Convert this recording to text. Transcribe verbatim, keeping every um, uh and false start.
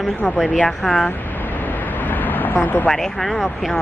Lo mejor pues viajas con tu pareja, ¿no? O